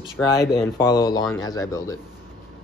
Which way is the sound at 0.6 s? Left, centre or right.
Centre.